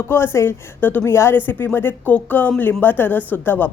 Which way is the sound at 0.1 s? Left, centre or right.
Left.